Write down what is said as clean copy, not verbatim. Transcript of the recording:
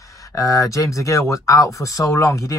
James DeGale was out for so long. He didn't